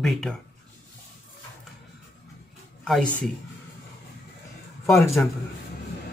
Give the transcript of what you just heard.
Beta IC. For example,